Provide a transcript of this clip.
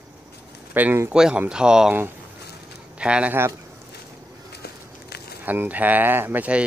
เป็นกล้วยหอมทอง แท้นะครับ พันธุ์แท้ไม่ใช่